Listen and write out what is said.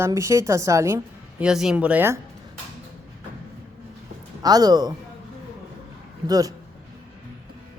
Bir şey tasarlayayım. Yazayım buraya. Alo. Dur.